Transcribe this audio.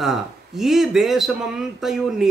ఈ దేశమంతయు నీ